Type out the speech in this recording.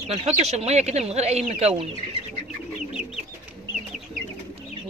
ما نحطش المية كده من غير اي مكون.